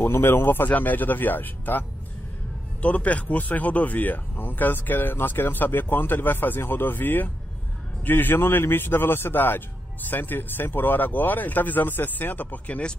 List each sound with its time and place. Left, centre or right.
0.0 s a man's voice: left
0.7 s speech: left
2.8 s a man's voice: left